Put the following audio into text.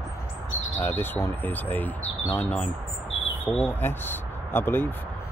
This one is a 994S, I believe.